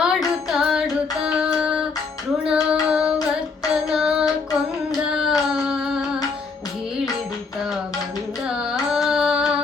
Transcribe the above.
ಆಡುತ್ತಾಡುತ್ತಾ ತೃಣಾವರ್ತನ ಕೊಂದ, ಘೀಳಿಡುತ್ತಾ ಬಂದ.